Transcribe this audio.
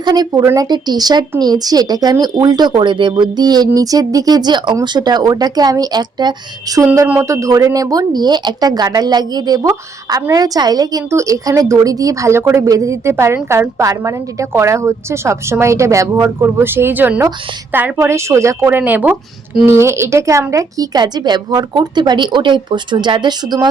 এখানে পুরোনো একটা টি শার্ট নিয়েছি, এটাকে আমি উল্টো করে দেব, দিয়ে নিচের দিকে যে অংশটা ওটাকে আমি একটা সুন্দর মতো ধরে নেব, নিয়ে একটা গার্ডার লাগিয়ে দেব। আপনারা চাইলে কিন্তু এখানে দড়ি দিয়ে ভালো করে বেঁধে দিতে পারেন, কারণ পার্মানেন্ট এটা করা হচ্ছে, সবসময় এটা ব্যবহার করব সেই জন্য। তারপরে সোজা করে নেব, নিয়ে এটাকে আমরা কি কাজে ব্যবহার করতে পারি ওটাই প্রশ্ন। যাদের শুধুমাত্র